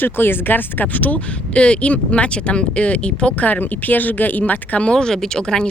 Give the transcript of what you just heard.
Tylko jest garstka pszczół i macie tam i pokarm, i pierzgę, i matka może być ograniczona.